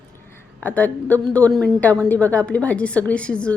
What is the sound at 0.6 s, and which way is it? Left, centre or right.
A woman's voice, centre.